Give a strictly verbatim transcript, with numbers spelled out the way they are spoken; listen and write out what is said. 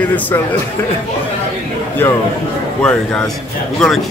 Yo, word, guys. We're gonna.